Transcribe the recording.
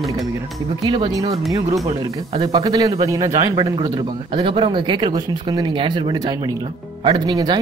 பண்ணி காமிக்கிறேன். இப்போ கீழே பார்த்தீங்கன்னா ஒரு நியூ குரூப் ஒன்று இருக்குது. அது பக்கத்துலேயே வந்து பார்த்தீங்கன்னா ஜாயின் பட்டன் கொடுத்துருப்பாங்க. அதுக்கப்புறம் அவங்க கேட்குற கொஸ்டின்ஸ்க்கு வந்து நீங்கள் ஆன்சர் பண்ணி ஜாயின் பண்ணிக்கலாம். அடுத்து நீங்கள் ஜாயின்